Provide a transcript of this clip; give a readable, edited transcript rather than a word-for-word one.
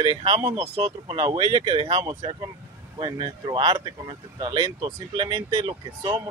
Dejamos nosotros, con la huella que dejamos, sea con nuestro arte, con nuestro talento, simplemente lo que somos.